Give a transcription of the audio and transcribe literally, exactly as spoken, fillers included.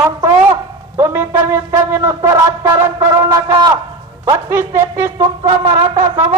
सांगतो, तुम्ही कमीत कमी नुसतं राजकारण करू नका. बत्तीस तेहतीस तुमचा मराठा समाज.